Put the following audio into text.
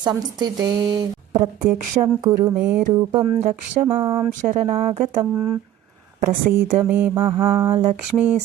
సంస్థితే. ప్రత్యక్షం కురు మే రూపం రక్ష మాం శరణాగతం. ప్రసీద మే మహాలక్ష్మి.